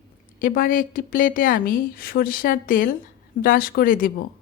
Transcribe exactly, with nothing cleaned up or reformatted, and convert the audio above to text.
এবারে একটি প্লেটে আমি সরিষার তেল ব্রাশ করে দিব।